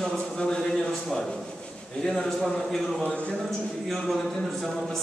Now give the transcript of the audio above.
Розказала Ірині Ярославі. Ірина Ярославівна Ігору Валентиновичу, і Ігор Валентинович взяв написав.